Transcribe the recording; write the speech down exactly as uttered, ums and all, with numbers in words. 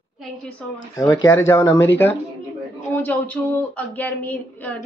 Thank you so much. હવે ક્યારે જવાનું અમેરિકા? હું જઉં છું અગિયારમી.